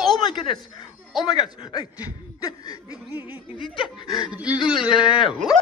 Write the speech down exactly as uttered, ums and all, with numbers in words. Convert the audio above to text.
Oh my goodness! Oh my gosh!